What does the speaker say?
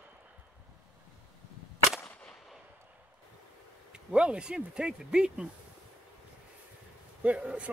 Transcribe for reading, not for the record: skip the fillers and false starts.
Well, they seem to take the beating. So